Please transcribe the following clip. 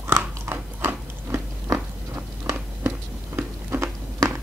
(no speech)